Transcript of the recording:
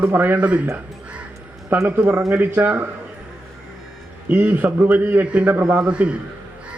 പറയേണ്ടതില്ല. തണുത്തു വിറങ്ങലിച്ച ഈ ഫെബ്രുവരി 8-ന്റെ പ്രഭാതത്തിൽ.